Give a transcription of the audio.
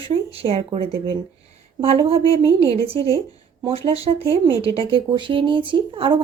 Share করে দেবেন। ভালোভাবে আমি নেড়ে চেড়ে মশলার সাথে মেটেটাকে কষিয়ে নিয়েছি। আরও।